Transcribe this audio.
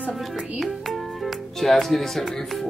Something for Eve? Chad's getting something for.